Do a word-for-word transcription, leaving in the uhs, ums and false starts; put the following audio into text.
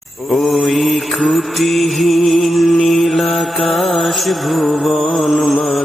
ওই খুঁটিহীন নীলাকাশ ভুবন।